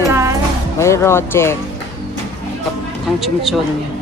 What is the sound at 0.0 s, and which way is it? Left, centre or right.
Music, centre.